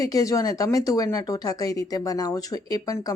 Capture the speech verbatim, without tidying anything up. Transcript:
કહેજો અને તમે તુવેરના ટોઠા કઈ રીતે બનાવો છો એ પણ.